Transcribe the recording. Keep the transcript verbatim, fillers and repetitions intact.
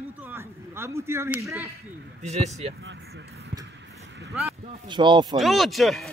Ammutinamento. Dislessia. Ciofani. Giuccio!